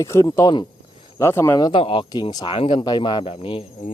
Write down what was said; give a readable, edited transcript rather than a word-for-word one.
ขึ้นต้น แล้วทำไมมันต้องออกกิ่งสารกันไปมาแบบนี้?